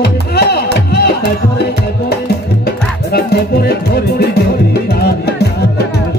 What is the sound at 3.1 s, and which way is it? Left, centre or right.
Music, left.